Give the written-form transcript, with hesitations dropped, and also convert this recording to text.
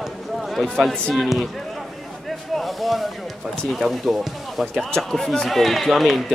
Poi Falzini che ha avuto qualche acciacco fisico ultimamente.